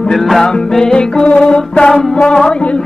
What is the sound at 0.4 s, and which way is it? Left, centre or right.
Music, left.